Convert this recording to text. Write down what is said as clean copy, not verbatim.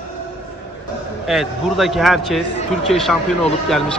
Evet, buradaki herkes Türkiye şampiyonu olup gelmiş.